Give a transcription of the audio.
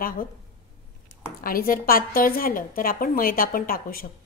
आहोत आणि जर पातळ झालं तर आपण मैदा पण टाकू शकतो.